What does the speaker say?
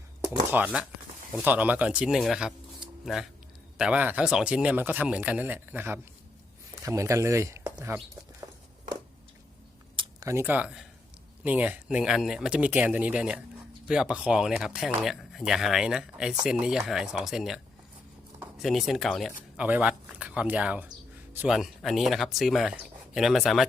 ผมถอดละ ผมถอดออกมาก่อนชิ้นหนึ่งนะครับนะแต่ว่าทั้งสองชิ้นเนี่ยมันก็ทำเหมือนกันนั่นแหละนะครับ ทำเหมือนกันเลยนะครับ คราวนี้ก็ นี่ไงหนึ่งอันเนี่ยมันจะมีแกนตัวนี้ด้วยเนี่ย เพื่อประคองเนี่ยครับแท่งเนี่ยอย่าหายนะไอ้เส้นนี้อย่าหายสองเส้นเนี่ย เส้นนี้เส้นเก่าเนี่ยเอาไว้วัดความยาว ส่วนอันนี้นะครับซื้อมาเห็นไหมมันสามารถ